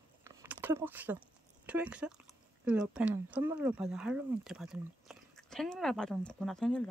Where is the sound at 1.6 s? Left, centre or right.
Centre.